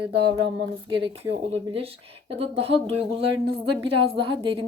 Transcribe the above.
davranmanız gerekiyor olabilir. Ya da daha duygularınızda biraz daha derin.